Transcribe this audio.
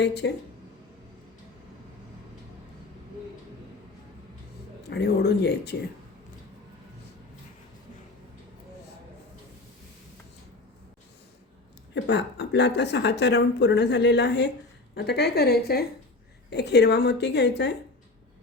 घ्यायचे आणि ओढून घ्यायचे. हे पहा, आपला आता 6चा राऊंड पूर्ण झालेला आहे. आता काय करायचं आहे, एक हिरवा मोती घ्यायचा आहे.